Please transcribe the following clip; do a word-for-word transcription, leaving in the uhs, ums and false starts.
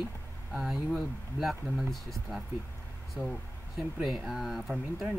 Uh, you will block the malicious traffic. So, syempre, uh, from internet.